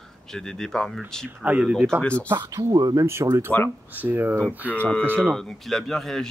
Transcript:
J'ai des départs multiples. Ah, il y a des départs de partout, même sur le tronc. Voilà. C'est impressionnant. Donc il a bien réagi.